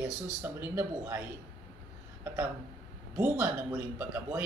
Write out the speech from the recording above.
Jesus na muling nabuhay at ang bunga ng muling pagkabuhay.